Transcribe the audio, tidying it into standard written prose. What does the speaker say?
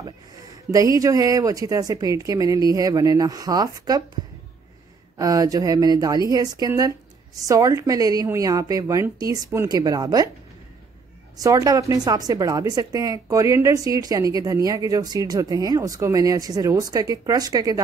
दही जो है वो अच्छी तरह से फेंट के मैंने ली है, 1.5 कप जो है मैंने डाली है इसके अंदर। सॉल्ट मैं ले रही हूँ यहाँ पे 1 टीस्पून के बराबर। सॉल्ट आप अपने हिसाब से बढ़ा भी सकते हैं। कोरिएंडर सीड्स यानी कि धनिया के जो सीड्स होते हैं उसको मैंने अच्छे से रोस्ट करके क्रश करके।